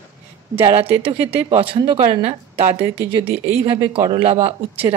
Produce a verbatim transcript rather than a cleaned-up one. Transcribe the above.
যারা তেতো খেতে পছন্দ করে না, তাদেরকে যদি এইভাবে করলা বা উচ্ছে।